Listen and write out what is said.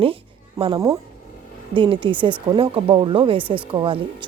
మనము దీన్ని తీసేసుకొని ఒక బౌల్లో వేసేసుకోవాలి.